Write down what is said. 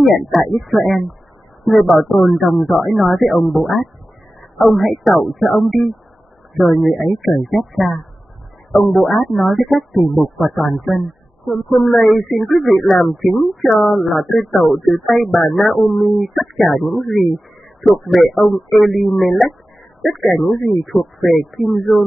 Nhận tại Israel. Người bảo tồn dòng dõi nói với ông Boaz: "Ông hãy tậu cho ông đi." Rồi người ấy cởi dép ra. Ông Boaz nói với các tùy mục và toàn dân: Hôm nay xin quý vị làm chứng cho là tôi tậu từ tay bà Naomi tất cả những gì thuộc về ông Elimelech, tất cả những gì thuộc về Kim-dôn.